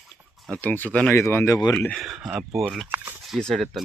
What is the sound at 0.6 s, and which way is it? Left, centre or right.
Speech, left.